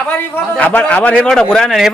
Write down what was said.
আবার আবার হেফাটা ঘুরায় নেন।